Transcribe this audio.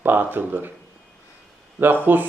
Batıldır. Ve.